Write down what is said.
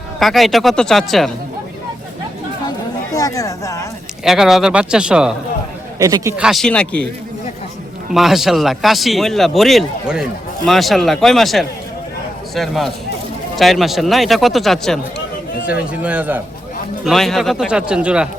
কাকা, এটা কত চাচ্ছেন? 11,000 বাচ্চা সহ। এটা কি খাসি নাকি? মাশাল্লাহ, খাসি। মহিলা বরিল। মাশাল্লাহ, কয় মাসের? 4 মাস। 4 মাসের না? এটা কত চাচ্ছেন? 9,000। 9,000। কত চাচ্ছেন জোড়া?